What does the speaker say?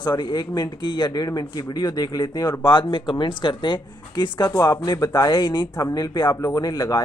Sorry 1 minute की या 1.5 minute की वीडियो देख लेते हैं और बाद में कमेंट्स करते हैं कि इसका तो आपने बताया ही नहीं, थंबनेल पे आप लोगों ने लगाया।